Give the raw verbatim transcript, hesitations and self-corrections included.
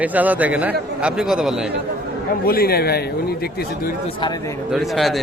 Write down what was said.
এই চাচা দেখে না, আপনি কত বললেন এটা? আমি বলি নাই ভাই, উনি দেখতেছে দড়ি তো ছাড়ে দেয় না। দড়ি ছাড়ে দেয়।